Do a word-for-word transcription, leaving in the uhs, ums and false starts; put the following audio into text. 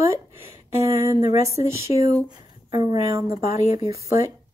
Foot and the rest of the shoe around the body of your foot.